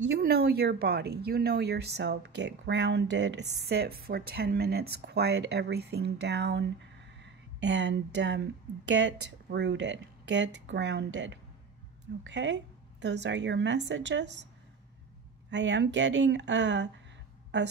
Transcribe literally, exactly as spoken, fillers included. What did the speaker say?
You know your body, you know yourself. Get grounded, sit for ten minutes, quiet everything down, and um, get rooted, get grounded. Okay, those are your messages. I am getting a, a